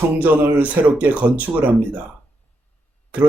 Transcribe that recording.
성전을 새롭게 건축을 합니다.